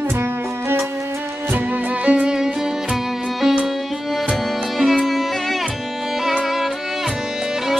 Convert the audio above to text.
(no speech)